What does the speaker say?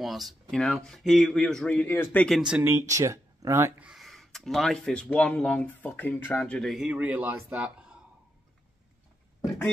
Was, you know, he was big into Nietzsche, right? Life is one long fucking tragedy. He realised that. He